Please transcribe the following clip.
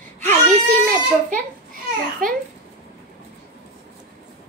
Have you seen my Brufen? Brufen?